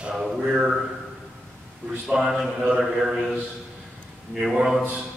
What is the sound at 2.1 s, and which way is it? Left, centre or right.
A man's voice, centre.